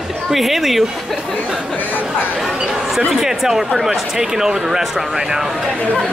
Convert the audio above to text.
We hail you. So if you can't tell, we're pretty much taking over the restaurant right now.